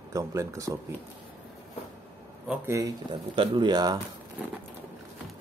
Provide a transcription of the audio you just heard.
Komplain ke Shopee. Oke, kita buka dulu ya.